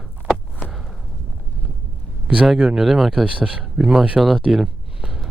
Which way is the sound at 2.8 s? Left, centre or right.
Centre.